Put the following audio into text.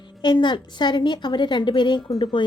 എന്നാൽ ശരണ്യ അവരെ രണ്ടുപേരെയും കൊണ്ടുപോയി.